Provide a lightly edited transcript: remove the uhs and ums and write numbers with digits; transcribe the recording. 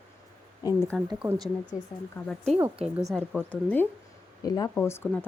ఎందుకంటే కొంచెమే చేశాను కాబట్టి ఒక ఎగ్ సరిపోతుంది. ఇలా పోసుకున్న.